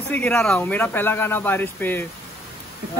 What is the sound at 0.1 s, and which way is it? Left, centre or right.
Speech, centre.